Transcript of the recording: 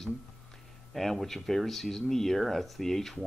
And what's your favorite season of the year? That's the H1.